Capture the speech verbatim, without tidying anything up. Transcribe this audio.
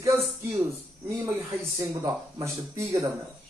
Skills ꯃꯤ ꯑꯃꯒꯤ ꯍꯩꯁꯤꯡꯕꯗꯣ ꯃꯁꯤꯗ ꯄꯤꯒꯗꯕꯅꯦꯕ.